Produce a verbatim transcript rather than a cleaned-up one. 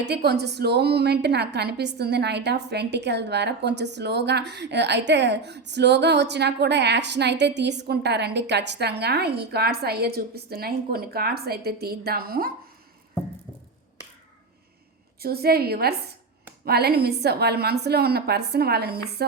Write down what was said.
అయితే కొంచెం slow moment నాకు కనిపిస్తుంది knight of pentacle ద్వారా. కొంచెం స్లోగా అయితే, స్లోగా వచ్చినా కూడా యాక్షన్ అయితే తీసుకుంటారండి ఖచ్చితంగా. ఈ కార్డ్స్ అయ్యే చూపిస్తున్నాయి. ఇంకొన్ని కార్డ్స్ అయితే తీద్దాము. చూసే వ్యూవర్స్, వాళ్ళని మిస్, వాళ్ళ మనసులో ఉన్న పర్సన్ వాళ్ళని మిస్.